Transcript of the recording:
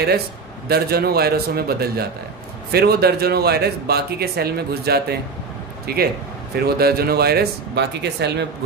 Virus दर्जनों वायरसों में बदल जाता है। फिर वो दर्जनों वायरस बाकी के सेल में घुस जाते हैं, ठीक है, फिर वो दर्जनों वायरस बाकी के सेल में।